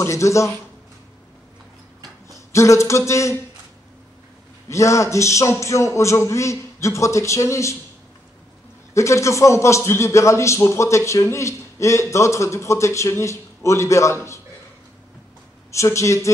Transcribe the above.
On est dedans. De l'autre côté, il y a des champions aujourd'hui du protectionnisme. Et quelquefois, on passe du libéralisme au protectionnisme et d'autres du protectionnisme au libéralisme. Ce qui était